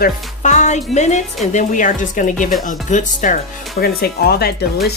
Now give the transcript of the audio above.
5 minutes, and then we are just going to give it a good stir. We're going to take all that delicious